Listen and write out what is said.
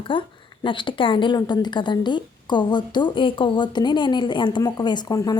Next candle ఉంటుంది కదండి, కొవ్వొత్తు. ఈ కొవ్వొత్తుని నేను ఎంత ముక్క వేసుకుంటున్నానో.